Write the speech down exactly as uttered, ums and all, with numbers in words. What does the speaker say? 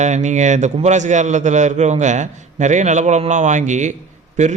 நீங்கள் இந்த கும்பராசிக்காரத்தில் இருக்கிறவங்க நிறைய நிலப்பலம்லாம் வாங்கி பெரிய.